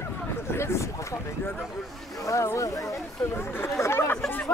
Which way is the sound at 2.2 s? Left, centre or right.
Left.